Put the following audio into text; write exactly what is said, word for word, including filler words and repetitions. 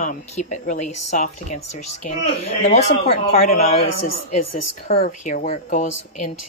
Um, keep it really soft against their skin. And the most important part in all of this is, is this curve here where it goes into.